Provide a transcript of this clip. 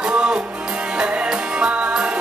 Won't let my